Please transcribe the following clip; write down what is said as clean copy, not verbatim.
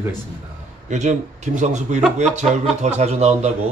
있습니다. 요즘 김성수 브이로그에 제 얼굴이 더 자주 나온다고.